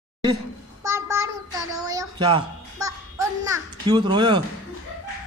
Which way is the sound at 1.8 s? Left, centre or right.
Centre.